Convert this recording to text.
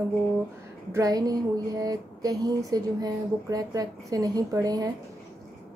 वो ड्राई नहीं हुई है, कहीं से जो है वो क्रैक क्रैक से नहीं पड़े हैं।